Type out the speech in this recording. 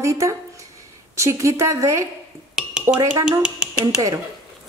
Chiquita de orégano entero.